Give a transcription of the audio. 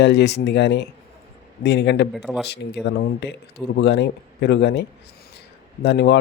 చేసింది కానీ దీనికంటే బెటర్ వర్షన్ ఇంకేదైనా ఉంటే తూర్పు కానీ పెరుగు కానీ దాన్ని.